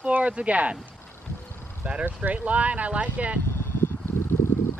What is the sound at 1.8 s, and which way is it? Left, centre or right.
Speech, right.